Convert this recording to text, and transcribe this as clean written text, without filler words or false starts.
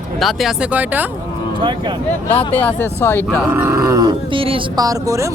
দাঁতে আছে কয়টা? দাঁতে আছে 6টা। 30 পার করে।